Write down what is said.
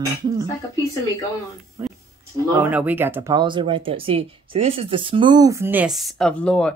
It's like a piece of me gone. Oh, no, we got to pause it right there. See, so this is the smoothness of Laura.